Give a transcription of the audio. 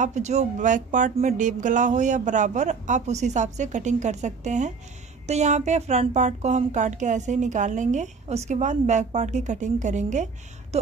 आप जो back part में डीप गला हो या बराबर, आप उस हिसाब से कटिंग कर सकते हैं। तो यहाँ पे फ्रंट पार्ट को हम काट के ऐसे ही निकाल लेंगे। उसके बाद बैक पार्ट की कटिंग करेंगे। तो।